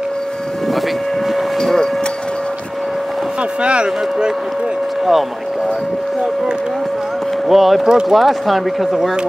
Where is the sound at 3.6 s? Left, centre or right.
Right.